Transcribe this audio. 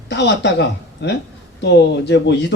따왔다가, 예? 또 이제 뭐 이동.